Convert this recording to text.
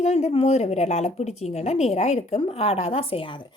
இந்த மோதிர விரலால் பிடிச்சிங்கன்னா நேராக இருக்கும், ஆடாத அசையாது.